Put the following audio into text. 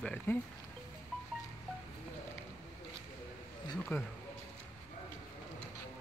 Is ook een.